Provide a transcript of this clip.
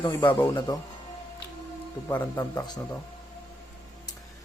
Itong ibabaw na to. Ito parang thumbtacks na to.